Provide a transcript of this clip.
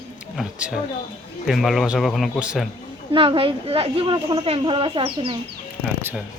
আচ্ছা, প্রেম ভালোবাসা কখনো করছেন? না ভাই, জীবনে কখনো প্রেম ভালোবাসা আসে নাই। আচ্ছা।